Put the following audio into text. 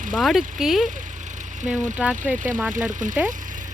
బాడుక్కి మేము ట్రాక్టర్ అయితే మాట్లాడుకుంటే.